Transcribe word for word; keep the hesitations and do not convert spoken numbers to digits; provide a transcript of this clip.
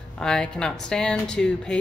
I cannot stand to pay